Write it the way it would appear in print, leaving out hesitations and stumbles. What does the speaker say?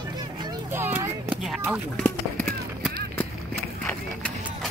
Yeah, oh.